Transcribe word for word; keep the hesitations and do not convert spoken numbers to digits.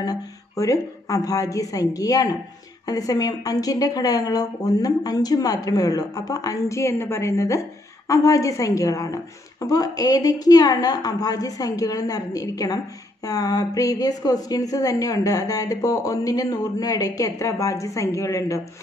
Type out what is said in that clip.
ഒരു അഭാജ്യ സംഖ്യയാണ്. അതേസമയം അഞ്ചിന്റെ ഘടകങ്ങളോ ഒന്നും അഞ്ചും മാത്രമേ ഉള്ളൂ. അപ്പോൾ അഞ്ച് എന്ന് പറയുന്നത് അഭാജ്യ സംഖ്യകളാണ്. അപ്പോൾ ഏതൊക്കെയാണ് അഭാജ്യ സംഖ്യകളെന്ന് അറിഞ്ഞിരിക്കണം. പ്രീവിയസ് ക്വസ്റ്റ്യൻസ് തന്നെയുണ്ട്. അതായത് ഇപ്പോൾ ഒന്നിനും നൂറിനും ഇടയ്ക്ക് എത്ര അഭാജ്യ സംഖ്യകളുണ്ട്?